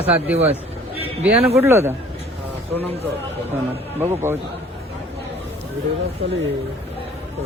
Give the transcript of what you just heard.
7 दिवस. बियाणं कुठलं होतं? सोनमचं. सोनम. बघू पाहू. व्हिडिओ चालू आहे.